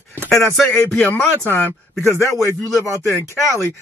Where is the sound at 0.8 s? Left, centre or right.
Left.